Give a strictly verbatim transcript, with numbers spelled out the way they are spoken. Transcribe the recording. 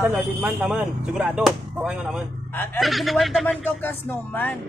Din man taman, sigurado. Tawagan ko naman. Ah, regaluhan taman kaw ka snowman.